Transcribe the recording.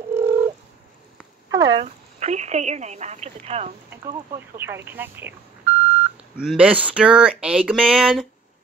Hello. Please state your name after the tone, and Google Voice will try to connect you. Mr. Eggman?